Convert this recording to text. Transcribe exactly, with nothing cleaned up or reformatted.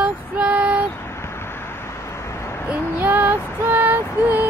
Strength, in your strength.